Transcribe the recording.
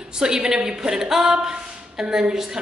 So even if you put it up and then you just kind